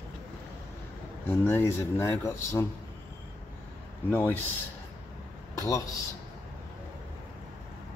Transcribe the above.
And these have now got some nice gloss.